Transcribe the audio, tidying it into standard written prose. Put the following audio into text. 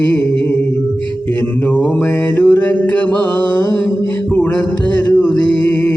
എന്നോ മേലുറക്കമായി ഉണർത്തരുതേ.